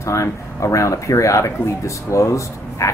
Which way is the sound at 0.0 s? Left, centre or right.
Left.